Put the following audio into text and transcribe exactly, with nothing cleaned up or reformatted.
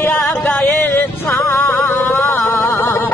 গায়ের।